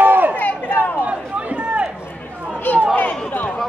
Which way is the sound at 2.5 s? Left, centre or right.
Left.